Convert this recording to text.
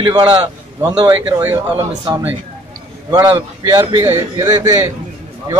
ఇవాళ ద్వంద్వ వైఖరి అవలంబిస్తా ఉన్నాయి. ఇవాళ పిఆర్పి ఏదైతే.